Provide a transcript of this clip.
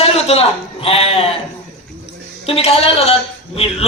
होतो ना. हा. तुम्ही काय लागला होता? मी.